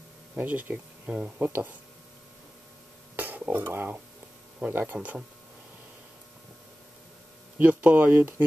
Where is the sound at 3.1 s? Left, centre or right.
Right.